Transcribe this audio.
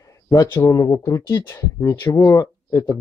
Начал он его крутить, ничего этот